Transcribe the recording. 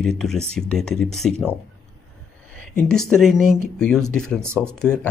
To receive the trip signal. In this training, we use different software.